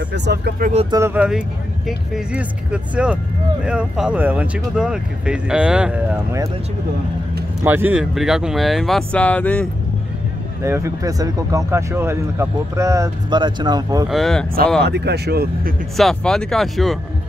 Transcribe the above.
O pessoal fica perguntando pra mim quem que fez isso, o que aconteceu? Eu falo, é o antigo dono que fez isso, é a mulher do antigo dono. Imagine, brigar com mulher é embaçado, hein? Daí eu fico pensando em colocar um cachorro ali no capô pra desbaratinar um pouco. É, safado e cachorro. Safado e cachorro.